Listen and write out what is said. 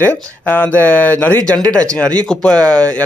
அந்த நிறைய ஜென்ரேட் ஆச்சுங்க, நிறைய குப்பை.